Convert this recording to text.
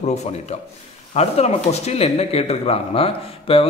Prove பண்ணிட்டோம். அடுத்து நம்ம கொஸ்டினில் என்ன கேட்டிருக்கிறாங்கன்னா, இப்போ